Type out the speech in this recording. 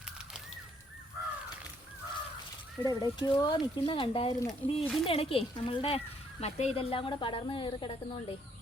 ഇവിടെ എവിടേക്കോ നിൽക്കുന്ന കണ്ടായിരുന്നു. ഇതിന്റെ ഇടയ്ക്കേ നമ്മളുടെ മറ്റേ ഇതെല്ലാം കൂടെ പടർന്ന് കയറി കിടക്കുന്നോണ്ടേ.